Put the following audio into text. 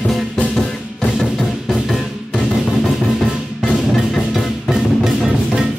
(no speech)